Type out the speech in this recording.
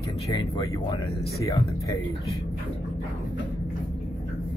You can change what you want to see on the page.